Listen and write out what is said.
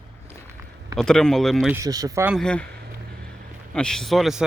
Отримали ми ще шифенги. А ще Соліса.